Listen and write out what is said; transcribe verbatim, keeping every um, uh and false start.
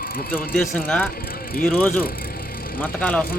ముఖ్య ఉద్దేశంగా ఈరోజు మతకాల వసంత.